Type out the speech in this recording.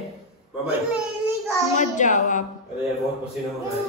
Bye. मत जाओ आप। अरे यार बहुत पसीना हो रहा है।